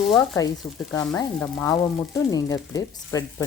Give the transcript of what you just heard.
கை சுட்டுக்காமல் இந்த மாவை மட்டும் நீங்கள் இப்படி ஸ்ப்ரெட் பண்ணி.